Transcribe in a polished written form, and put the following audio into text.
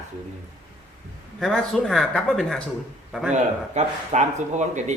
50 นี่ ให้ว่า 05 กลับมาเป็น 50 ประมาณนี้ เออ กับ 30 เพราะว่ามันก็เด้